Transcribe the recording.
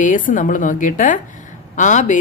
Base നമ്മൾ നോക്കിയിട്ട് ആ.